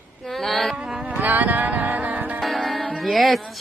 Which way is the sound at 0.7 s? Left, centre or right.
Centre.